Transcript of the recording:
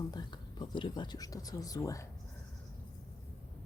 Tak powyrywać już to, co złe.